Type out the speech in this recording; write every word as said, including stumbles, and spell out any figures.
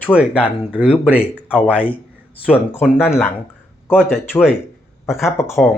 ช่วยดันหรือเบรกเอาไว้ ส่วนคนด้านหลังก็จะช่วยประคับประคอง